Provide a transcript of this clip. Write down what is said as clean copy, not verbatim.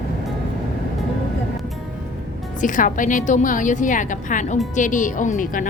สิเข้าไปในตัวเมืองอยุธยากับผ่านองค์เจดีย์องค์นี้ก่อนเนาะ